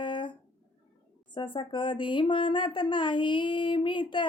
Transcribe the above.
ससा कधी म्हणत नाही मी तर.